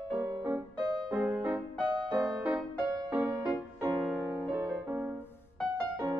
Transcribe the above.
(no speech)